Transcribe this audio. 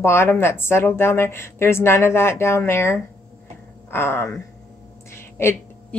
Bottom that's settled down there. There's none of that down there.